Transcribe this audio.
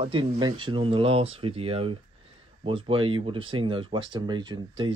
I didn't mention on the last video was where you would have seen those Western Region.